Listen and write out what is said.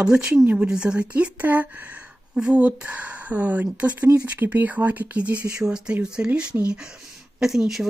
Облачение будет золотистое. Вот. То, что ниточки, перехватики здесь еще остаются лишние, это ничего.